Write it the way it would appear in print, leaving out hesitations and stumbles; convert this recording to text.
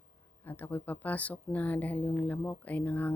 At ako'y papasok na dahil yung lamok ay.